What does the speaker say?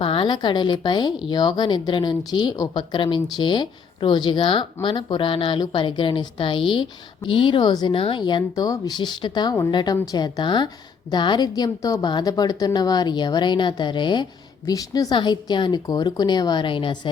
పాలకడలిపై యోగ నిద్ర నుంచి ఉపక్రమించే రోజుగా మన పురాణాలు పరిగణిస్తాయి. ఈ రోజున ఎంతో విశిష్టత ఉండటం చేత దారిద్ర్యంతో బాధపడుతున్న వారు ఎవరైనా సరే, విష్ణు సాహిత్యాన్ని కోరుకునేవారైనా సరే.